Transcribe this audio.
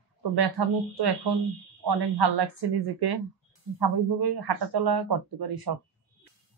তো ব্যথা মুক্ত এখন অনেক ভাল লাগছে নিজেকে, স্বাভাবিকভাবে হাঁটাচলা করতে পারি সব।